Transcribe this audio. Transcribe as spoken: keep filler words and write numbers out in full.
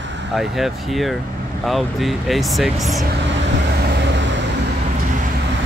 I have here Audi A six.